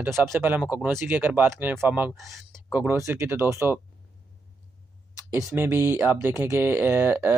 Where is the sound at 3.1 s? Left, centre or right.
Right.